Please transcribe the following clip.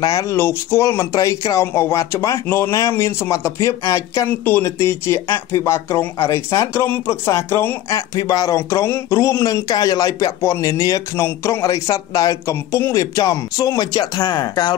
ដាលលោកស្គាល់មន្ត្រីក្រោមឱវាទច្បាស់នរណាមានសមត្ថភាពអាចកាន់តួនាទីជាអភិបាលក្រុងអរិយក្សត្រក្រុមប្រឹក្សាក្រុងអភិបាលរងក្រុងរួមនឹងការិយាល័យពាក់ព័ន្ធនានាក្នុងក្រុងអរិយក្សត្រដែលកំពុងរៀបចំ។ សូមបញ្ជាក់ថាកាល